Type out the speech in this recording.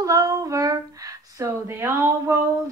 Over. So they all rolled.